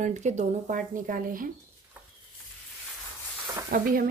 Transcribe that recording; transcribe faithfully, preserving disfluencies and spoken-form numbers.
Front के दोनों part निकाले हैं। अभी हमें।